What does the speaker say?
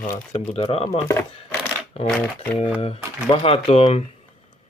Ага, це буде рама. От, багато.